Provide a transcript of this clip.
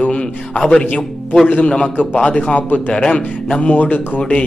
அவர் எப்பொழுதும் நமக்கு பாதுகாப்பு தர நம்மோடு கூட.